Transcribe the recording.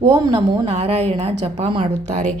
ಓಂ ನಮೋ ನಾರಾಯಣ ಜಪ ಮಾಡುತ್ತಾರೆ.